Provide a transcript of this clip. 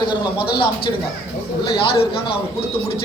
இருக்கிறவங்கள முதல்ல அமுச்சிடுங்க. உள்ள யார் இருக்காங்களோ அவங்க கொடுத்து முடிச்சு.